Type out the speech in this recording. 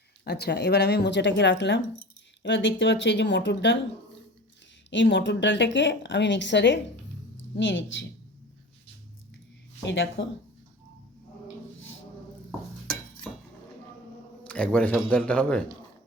আচ্ছা, এবার আমি মোচাটাকে রাখলাম। এবার দেখতে পাচ্ছ এই যে মটর ডাল, এই মটর ডালটাকে আমি মিক্সারে নিয়ে নিচ্ছি। এই দেখো, একবারে সব ডালটা হবে?